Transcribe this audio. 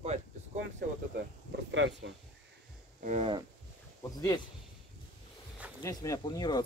Песком все вот это пространство. Вот здесь у меня планируется.